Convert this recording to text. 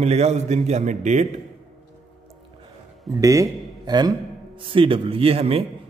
मिलेगा उस दिन की हमें date, day and CW, ये हमें।